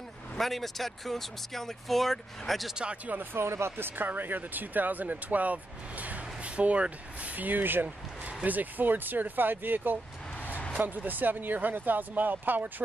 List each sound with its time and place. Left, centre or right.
0.4 s speech: centre
2.7 s speech: right
3.3 s speech: right
8.3 s a sound: right
8.5 s speech: right
10.7 s speech: right